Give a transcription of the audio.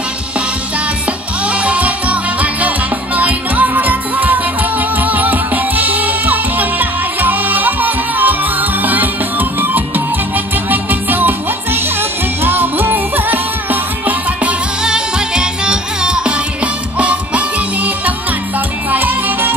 จากสกลน้องมาลงลอยน้องระทอง คือของน้ำตาย้อย ส่งหัวใจข้ามเธอเข้าผู้พานวันปฏิหารย์พระแดงนางอายองค์พระคีนีตำนานบังไฟ